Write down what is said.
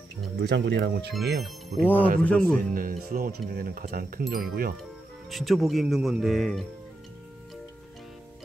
물장군이라는 곤충이에요. 우리나라에서 볼 수 있는 수서곤충 중에는 가장 큰 종이고요. 진짜 보기 힘든 건데.